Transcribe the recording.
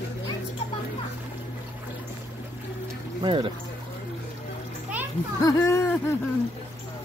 Meredith.